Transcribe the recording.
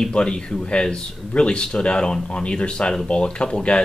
Anybody who has really stood out on either side of the ball? A couple guys.